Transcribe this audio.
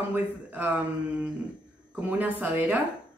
With como una asadera.